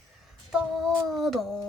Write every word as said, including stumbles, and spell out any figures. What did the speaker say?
Da da.